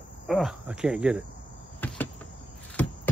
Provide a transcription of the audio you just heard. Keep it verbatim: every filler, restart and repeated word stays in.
Oh, I can't get it.